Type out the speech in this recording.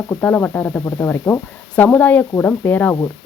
குத்தாலம் வட்டாரத்தை பொறுத்த வரைக்கும் சமுதாய கூடம் பேராவூர்.